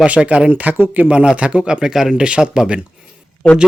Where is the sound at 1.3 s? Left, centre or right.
Right.